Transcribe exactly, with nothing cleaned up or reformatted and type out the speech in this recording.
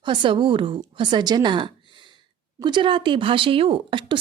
ಹೊಸ ಊರು, ಹೊಸ ಜನ, ಗುಜರಾತಿ ಭಾಷೆಯೂ ಅಷ್ಟು.